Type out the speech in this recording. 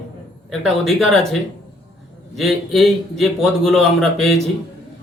একটা অধিকার আছে যে এই যে পদগুলো আমরা পেয়েছি।